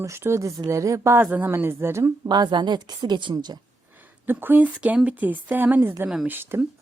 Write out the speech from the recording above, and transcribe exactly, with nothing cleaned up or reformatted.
Konuştuğu dizileri bazen hemen izlerim, bazen de etkisi geçince. The Queen's Gambit'i ise hemen izlememiştim.